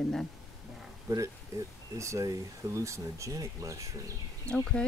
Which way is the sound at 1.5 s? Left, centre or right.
Right.